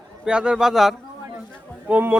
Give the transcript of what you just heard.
পেঁয়াজের বাজার কম।